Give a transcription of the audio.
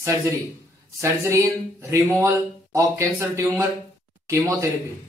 Surgery. Surgery in removal of cancer tumour, chemotherapy.